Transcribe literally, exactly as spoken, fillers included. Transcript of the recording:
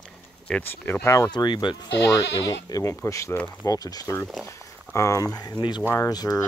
It's it'll power three, but four it won't it won't push the voltage through. Um, and these wires are.